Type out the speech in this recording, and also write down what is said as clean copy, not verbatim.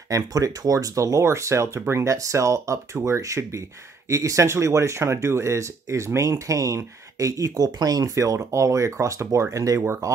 and put it towards the lower cell to bring that cell up to where it should be. Essentially what it's trying to do is maintain a equal playing field all the way across the board, and they work.